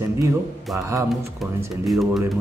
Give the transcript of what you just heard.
Encendido, bajamos, con encendido volvemos.